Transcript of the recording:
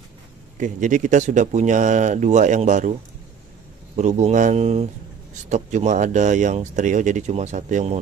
Oke, jadi kita sudah punya dua yang baru. Berhubungan stok cuma ada yang stereo, jadi cuma satu yang.